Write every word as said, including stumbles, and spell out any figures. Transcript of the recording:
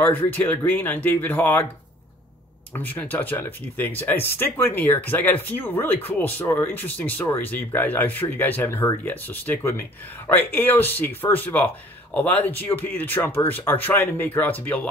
Marjorie Taylor Greene on David Hogg. I'm just gonna touch on a few things. Uh, stick with me here because I got a few really cool story, interesting stories that you guys, I'm sure you guys haven't heard yet. So stick with me. All right, A O C. First of all, a lot of the G O P, the Trumpers, are trying to make her out to be a